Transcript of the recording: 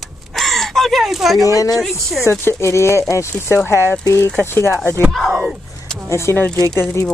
Okay, so I got my Drake shirt. Such an idiot, and she's so happy because she got a Drake shirt, and she knows Drake doesn't even.